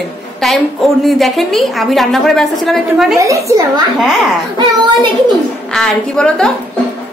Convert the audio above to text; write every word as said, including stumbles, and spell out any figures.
Time উনি দেখেননি, আমি রান্নাঘরে ব্যস্ত ছিলাম একটুখানি। হ্যাঁ, আর কি বলতো।